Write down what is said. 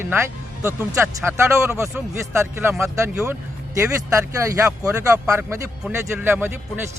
नाही तर तुमच्या छाताडावर बसून 20 तारखेला मतदान घेऊन 23 तारखेला ह्या कोरेगाव पार्कमध्ये पुणे जिल्ह्यामध्ये, पुणे.